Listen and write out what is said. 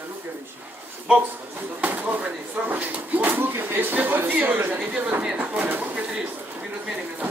Руки вище. Бокс. Собраний, собраний. Не форсируй вже, йди в розміни, Толя, руки трішки, тобі розміни не.